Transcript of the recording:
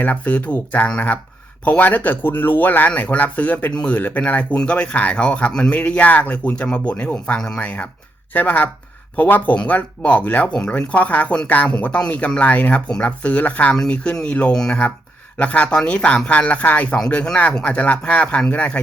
รับซื้อถูกจังนะครับ เพราะว่าถ้าเกิดคุณรู้ว่าร้านไหนเขารับซื้อกันเป็นหมื่นหรือเป็นอะไรคุณก็ไปขายเขาอะครับ มันไม่ได้ยากเลยคุณจะมาบ่นให้ผมฟังทำไมครับ ใช่ปะครับ เพราะว่าผมก็บอกอยู่แล้วผมเป็นพ่อค้าคนกลางผมก็ต้องมีกำไรนะครับ ผมรับซื้อราคามันมีขึ้นมีลงนะครับ ราคาตอนนี้3,000ราคาอีก2 เดือนข้างหน้าผมอาจจะรับ5,000ก็ได้ใคร